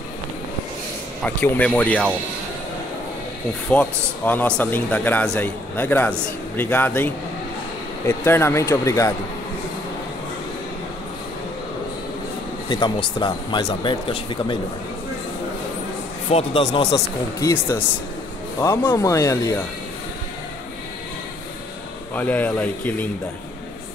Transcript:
Aqui um memorial com fotos. Ó a nossa linda Grazi aí, né, Grazi? Obrigado, hein? Eternamente obrigado. Vou tentar mostrar mais aberto, que acho que fica melhor. Foto das nossas conquistas. Ó a mamãe ali, ó. Olha ela aí, que linda.